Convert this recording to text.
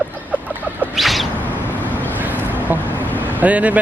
อันนี้